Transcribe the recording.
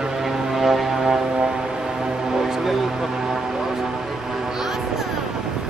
Awesome.